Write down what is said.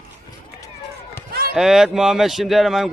Evet, Muhammed şimdi hemen.